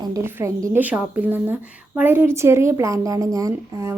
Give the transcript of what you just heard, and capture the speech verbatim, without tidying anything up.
എന്റെ ഒരു ഫ്രണ്ടിന്റെ ഷോപ്പിൽ നിന്ന് വളരെ ഒരു ചെറിയ പ്ലാന്റാണ് ഞാൻ.